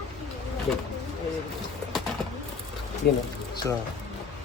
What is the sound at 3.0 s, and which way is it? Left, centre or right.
Speech, left.